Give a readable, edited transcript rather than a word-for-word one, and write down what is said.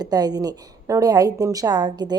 ಇಡ್ತಾಯಿದ್ದೀನಿ. ನೋಡಿ, 5 ನಿಮಿಷ ಆಗಿದೆ.